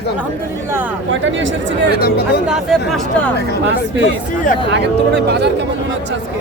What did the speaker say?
আলহামদুলিল্লাহ। কয়টা নিয়ে এসেছিলেন? আজকে আছে 5টা। 5 পিস। আগের তুলনায় বাজার কেমন মনে হচ্ছে আজকে?